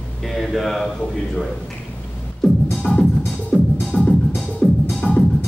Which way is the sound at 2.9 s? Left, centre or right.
Left.